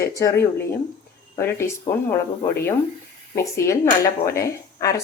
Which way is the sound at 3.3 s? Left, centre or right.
Centre.